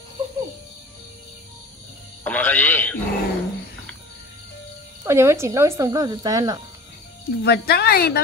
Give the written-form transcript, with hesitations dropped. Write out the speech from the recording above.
Mà cái gì? Ôi, nhưng mà chỉ lôi xong có được tay lọ. Và trắng này tao.